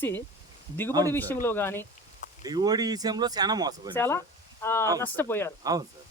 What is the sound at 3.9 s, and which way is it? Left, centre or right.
Speech, centre.